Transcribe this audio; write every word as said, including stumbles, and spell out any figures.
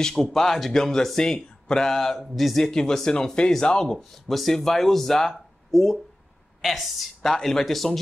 Desculpar, digamos assim, para dizer que você não fez algo, você vai usar o S, tá? Ele vai ter som de